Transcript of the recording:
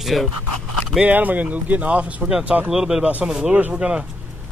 So me and Adam are going to go get in the office. We're going to talk a little bit about some of the lures we're going to